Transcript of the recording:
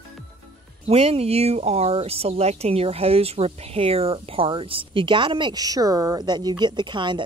When you are selecting your hose repair parts, you got to make sure that you get the kind that